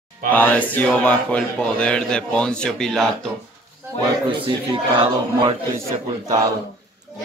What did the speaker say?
Padeció bajo el poder de Poncio Pilato, fue crucificado, muerto y sepultado.